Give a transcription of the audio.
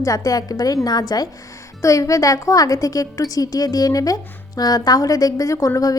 যাতে একেবারে না যায়। তো এইভাবে দেখো আগে থেকে একটু ছিটিয়ে দিয়ে নেবে, তাহলে দেখবে যে কোনোভাবে।